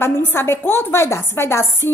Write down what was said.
Pra mim saber quanto vai dar. Se vai dar 5.